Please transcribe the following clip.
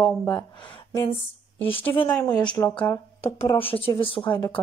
Bombę. Więc jeśli wynajmujesz lokal, to proszę Cię, wysłuchaj do końca.